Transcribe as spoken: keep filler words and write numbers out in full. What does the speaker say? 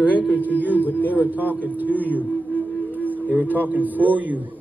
Directly to you, but they were talking to you. They were talking for you.